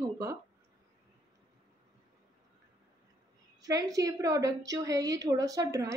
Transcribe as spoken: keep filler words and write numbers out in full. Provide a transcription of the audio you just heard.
होगा। फ्रेंड्स, ये प्रोडक्ट जो है ये थोड़ा सा ड्राई।